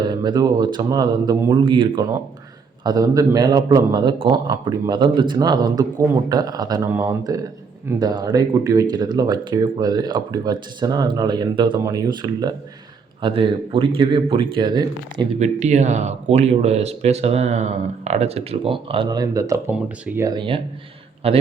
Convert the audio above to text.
மெதுவாக வச்சோம்னா அது வந்து மூழ்கி இருக்கணும். அது வந்து மேலாப்பில் மிதக்கும். அப்படி மிதந்துச்சுன்னா அது வந்து கூமுட்டை. அதை நம்ம வந்து இந்த அடை கூட்டி வைக்கிறதுல வைக்கவே கூடாது. அப்படி வச்சுச்சுன்னா அதனால் எந்த விதமான யூஸ் இல்லை. அது பொரிக்கவே பொரிக்காது. இது வெட்டியாக கோழியோட ஸ்பேஸை தான் அடைச்சிட்ருக்கும். அதனால் இந்த தப்பை மட்டும் செய்யாதீங்க. அதே.